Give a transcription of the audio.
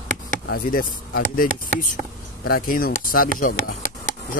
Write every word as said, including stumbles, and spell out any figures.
A vida é, a vida é difícil pra quem não sabe jogar.